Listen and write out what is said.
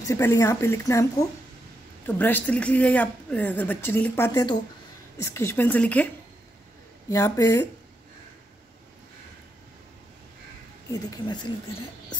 सबसे पहले यहाँ पे लिखना है हमको, तो ब्रश से लिख लीजिए, या आप अगर बच्चे नहीं लिख पाते हैं तो स्केच पेन से लिखे। यहाँ पे ये देखिए मैं ऐसे लिख दे रहा है।